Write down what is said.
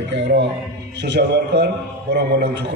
Oro social worker, borok gwnang.